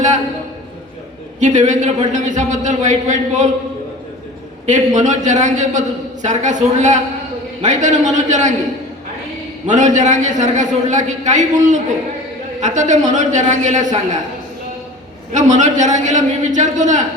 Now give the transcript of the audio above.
की Devendra फडणवीसाबद्दल white white बोल. एक मनोज जरांगे सारखा सोडला, माहित आहे ना मनोज जरांगे, मनोज जरांगे सारखा सोडला की काही बोलू नको. आता त्या मनोज जरांगेला सांगा का, मनोज जरांगेला मी विचारतो ना.